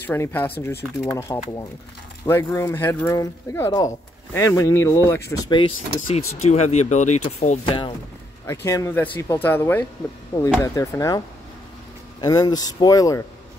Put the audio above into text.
For any passengers who do want to hop along. Legroom, headroom, they got it all. And when you need a little extra space, the seats do have the ability to fold down. I can move that seatbelt out of the way, but we'll leave that there for now. And then the spoiler.